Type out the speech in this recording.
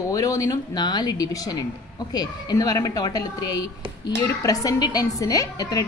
ഓരോന്നിനും 4 ഡിവിഷൻ ഉണ്ട്. ഓക്കെ, എന്ന് പറയുമ്പോൾ ടോട്ടൽ എത്രയായി? ഈ ഒരു പ്രസൻറ്റ് ടെൻസിന് എത്ര?